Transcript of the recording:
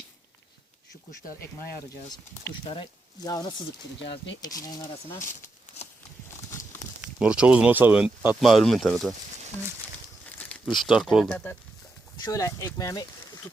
Şu kuşlar ekmeği arayacağız. Kuşlara yağını sızıktıracağız bir ekmeğin arasına. Moruk çok uzun olsa ben atma ölüm internete. 3 dakika oldu. Şöyle ekmeğimi.